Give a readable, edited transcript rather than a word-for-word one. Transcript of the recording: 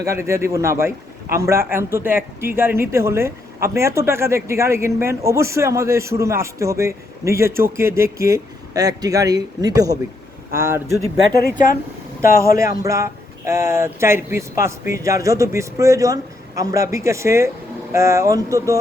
গাড়ি দিয়ে দিব না ভাই। আমরা অন্তত একটি গাড়ি নিতে হলে আপনি এত টাকা দিয়ে একটি গাড়ি কিনবেন, অবশ্যই আমাদের শোরুমে আসতে হবে, নিজের চোখে দেখে একটি গাড়ি নিতে হবে। আর যদি ব্যাটারি চান তাহলে আমরা 4 পিস 5 পিস যার যত পিস প্রয়োজন আমরা বিকাশে অন্তত।